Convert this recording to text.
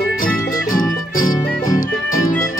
(no speech)